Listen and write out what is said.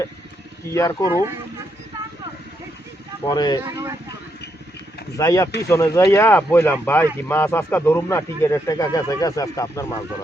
কি আর করুম, পরে যাইয়া পিছনে যাইয়া বললাম, ভাই কি মাছ আজকা ধরুম না, টিকিটের টাকা গেছে গেছে, আজকে আপনার মাছ ধরা।